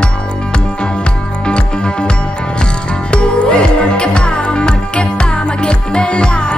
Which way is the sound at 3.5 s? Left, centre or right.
Left.